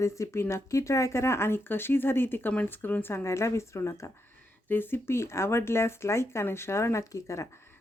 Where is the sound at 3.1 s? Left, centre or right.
Left.